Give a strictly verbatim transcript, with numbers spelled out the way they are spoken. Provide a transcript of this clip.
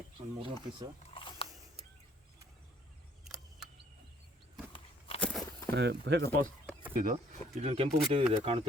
ಒಂದು ಮೂರು ಮೂರು ಪೀಸು. ಹೇಗೆ ಪಾಸ್ ಇದು? ಇದೊಂದು ಕೆಂಪು ಮುತ್ತೆ ಇದೆ ಕಾಣುತ್ತೆ.